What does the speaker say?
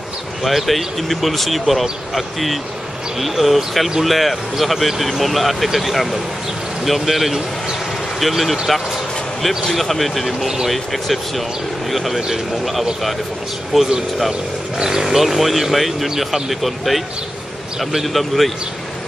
Waaye tey ci ndimbalu suñu borom ak ci xel bu leer bu nga xamante ni moom la àttekat yi àndal, ñoom nee nañu jël nañu dàq lépp li nga xamante ni moom mooy exception yi nga xamante ni moom la avocat défense posé woon ci table. Loolu moo ñuy may ñun ñu xam ni kon tey am nañu ndam lu rëy.